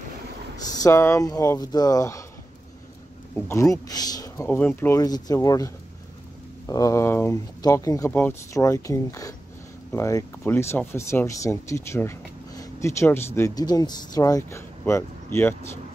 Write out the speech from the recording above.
Some of the groups of employees that were talking about striking, like police officers and teachers, they didn't strike, well, yet.